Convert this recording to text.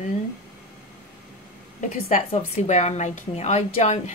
Because that's obviously where I'm making it. I don't